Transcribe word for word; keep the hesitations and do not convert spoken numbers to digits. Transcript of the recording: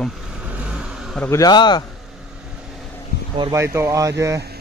रुक जा। और भाई तो आज है।